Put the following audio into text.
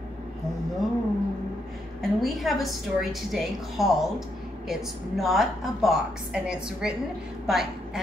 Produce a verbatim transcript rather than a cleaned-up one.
Hello. And we have a story today called It's Not a Box, and it's written by